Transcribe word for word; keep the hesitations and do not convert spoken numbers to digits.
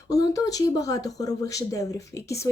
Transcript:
У Леонтовича є багато хорових шедеврів, які